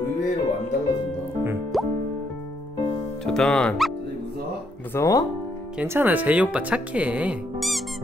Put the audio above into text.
의외로 안 달라진다. 응. 조던. 조던이 무서워? 무서워? 괜찮아, 제이 오빠 착해.